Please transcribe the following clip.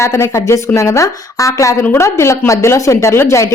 అనేది కట్ చేసుకున్నాం కదా, ఆ క్లాత్ను కూడా దీనికి మధ్యలో సెంటర్లో జాయింట్.